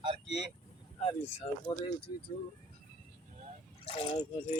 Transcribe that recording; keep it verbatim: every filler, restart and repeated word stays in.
আর কি? আর তারপরে একটু তারপরে।